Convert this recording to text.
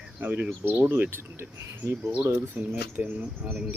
അവരൊരു ബോർഡ് വെച്ചിട്ടുണ്ട്. ഈ ബോർഡ് ഏത് സിനിമയിലത്തെന്ന് ആരെങ്കിലും.